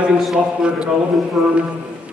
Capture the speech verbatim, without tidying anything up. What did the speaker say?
Software development firm.